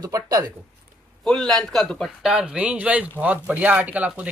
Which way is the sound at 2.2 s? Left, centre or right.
Centre.